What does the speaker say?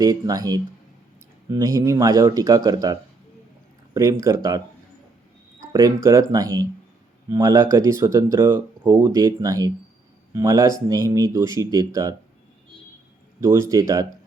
देत नाहीत, नेहमी माझ्यावर टीका करतात, प्रेम करतात, प्रेम करत नाही, मला कधी स्वतंत्र होऊ देत नाहीत, मलाच नेहमी दोष देतात.